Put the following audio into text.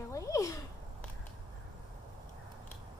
Really?